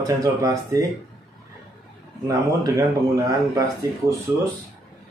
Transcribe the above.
Sensor plastik, namun dengan penggunaan plastik khusus.